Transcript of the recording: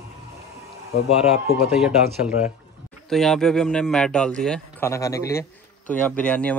और बाहर आपको पता ही है डांस चल रहा है। तो यहाँ पे अभी हमने मैट डाल दिया है खाना खाने के लिए। तो यहाँ बिरयानी।